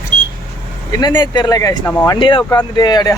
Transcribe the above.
என்னன்னே தெரில கைஸ். நம்ம வண்டியில் உட்காந்துட்டு அப்படியே.